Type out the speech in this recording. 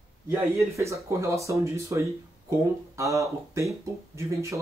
E aí ele fez a correlação disso aí com o tempo de ventilação.